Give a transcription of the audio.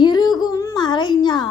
இறுகும் அரைஞாண்.